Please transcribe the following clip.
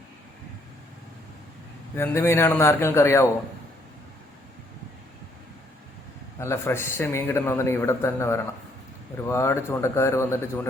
ഇതെന്ത് മീനാണെന്ന് ആർക്കെങ്കിലും അറിയാവോ? നല്ല ഫ്രഷ് മീൻ കിട്ടണമെന്നുണ്ടെങ്കിൽ ഇവിടെ തന്നെ വരണം. ഒരുപാട് ചൂണ്ടക്കാർ വന്നിട്ട് ചൂണ്ട.